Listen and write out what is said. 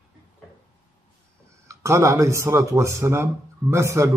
قال عليه الصلاة والسلام: مثل